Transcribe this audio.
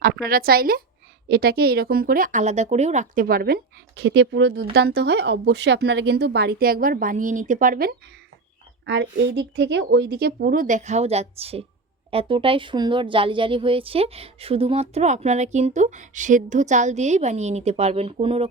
আপনারা চাইলে এটাকে এরকম করে আলাদা করেও রাখতে পারবেন। খেতে পুরো দুর্দান্ত হয়। অবশ্যই আপনারা কিন্তু বাড়িতে একবার বানিয়ে নিতে পারবেন। আর এই দিক থেকে ওই দিকে পুরো দেখাও যাচ্ছে, এতটাই সুন্দর জালি জালি হয়েছে। শুধুমাত্র আপনারা কিন্তু সেদ্ধ চাল দিয়েই বানিয়ে নিতে পারবেন, কোনো রকম।